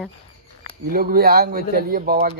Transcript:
ये लोग भी आएंगे, चलिए बाबा।